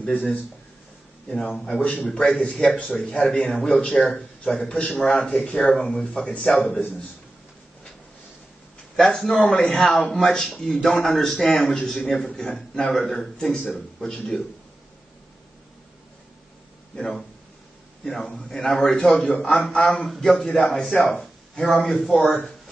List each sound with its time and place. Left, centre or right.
1.3 s a man's voice: centre
8.9 s a man's voice: centre
13.6 s a man's voice: centre
14.0 s a man's voice: centre
16.9 s a man's voice: centre
21.5 s a man's voice: centre